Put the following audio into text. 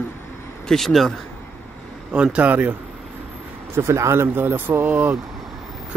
كيتشنر اونتاريو. شوف العالم ذولا فوق.